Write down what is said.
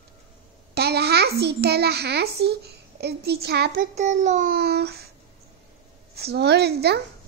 Tallahassee. Tallahassee is the capital of Florida.